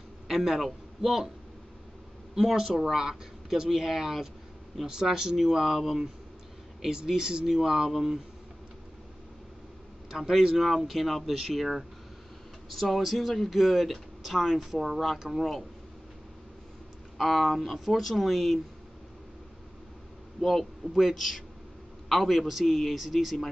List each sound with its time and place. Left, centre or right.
0.3 s a man's voice: centre
2.3 s speech: centre
10.0 s a sound: centre
10.4 s speech: centre
17.2 s speech: centre
20.3 s a man's voice: centre